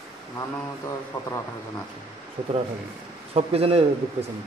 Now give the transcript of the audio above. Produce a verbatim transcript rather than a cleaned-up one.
মানুহ তো সতেরো আঠারো জন আছে। সতেরো আঠারো। সব কেজনে দুখ পাইছে?